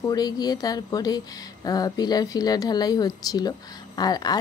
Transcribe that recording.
পড়ে গিয়ে তারপরে পিলার ফিলার ঢালাই হচ্ছিল। আর।